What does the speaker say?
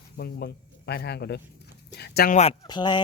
เบิ่งปลายทางก่อนเด้อ จังหวัดแพร่